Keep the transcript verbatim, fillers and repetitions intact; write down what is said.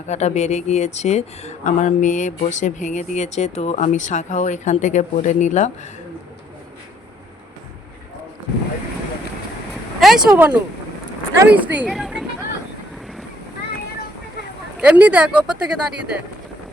শাঁখাটা বেড়ে গিয়েছে, আমার মেয়ে বসে ভেঙে দিয়েছে, তো আমি শাঁখাও এখান থেকে পরে নিলাম। এই শোভনু, নামিস নি, এমনি দেখ, ওপর থেকে দাঁড়িয়ে দেখ।